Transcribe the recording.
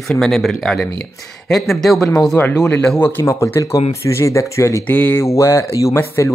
في المنابر الإعلامية. هات نبداو بالموضوع الأول اللي هو كما قلت لكم sujet d'actualité ويمثل.